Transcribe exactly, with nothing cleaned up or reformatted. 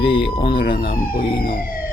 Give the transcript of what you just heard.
오늘은 안 보이노.